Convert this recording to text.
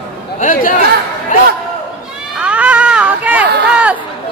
Ayo, Cak. Ah, oke, terus.